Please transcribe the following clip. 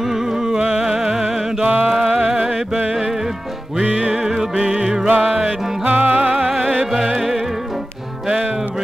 And I, babe, we'll be riding high, babe. Every